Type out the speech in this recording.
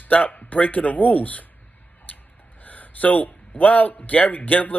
Stop breaking the rules. So while Gary Gensler